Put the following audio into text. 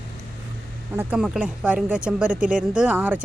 வணக்கம் மக்களே, பாருங்கள், செம்பருத்திலிருந்து 6.